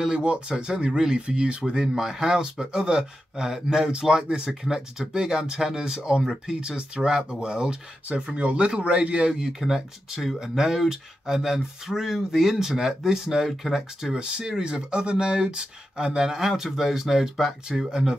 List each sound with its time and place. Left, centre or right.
0.0 s speech: centre
8.1 s speech: right; by 14.1 s centre
14.1 s speech: centre